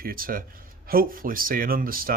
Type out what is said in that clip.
You to hopefully see and understand.